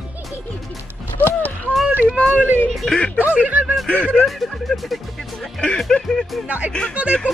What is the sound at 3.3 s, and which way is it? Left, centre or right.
Music, right.